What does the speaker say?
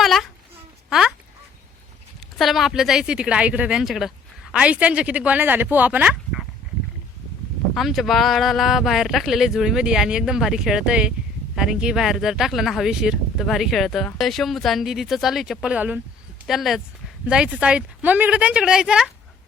मला. हा, चला मग आपलं जायचं तिकडं आईकडं, त्यांच्याकडं. आईच त्यांच्या किती गोण्या झाले पोहू आपण. हा, आमच्या बाळाला बाहेर टाकलेले झोळीमध्ये आणि एकदम भारी खेळतंय, कारण की बाहेर जर टाकलं ना हवेशीर तर भारी खेळतं. शंभूचं आणि दीदीचं चालू आहे चप्पल घालून, त्यांना जायचं चाळीत. मम्मीकडे त्यांच्याकडे जायचं ना.